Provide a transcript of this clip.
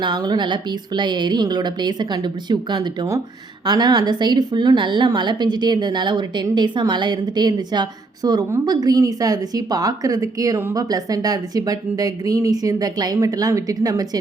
நாங்களும் நல்லா பீஸ்ஃபுல்லாக ஏறி எங்களோட பிளேஸை கண்டுபிடிச்சி உட்காந்துட்டோம். ஆனால் அந்த சைடு ஃபுல்லும் நல்லா மழை பெஞ்சிட்டே இருந்ததுனால ஒரு 10 டேஸாக மழை இருந்துகிட்டே இருந்துச்சா. ஸோ ரொம்ப க்ரீனிஷாக இருந்துச்சு, பார்க்குறதுக்கே ரொம்ப ப்ளசண்ட்டாக இருந்துச்சு. பட் இந்த க்ரீனிஷ் இந்த கிளைமேட்டெல்லாம் விட்டுட்டு நம்ம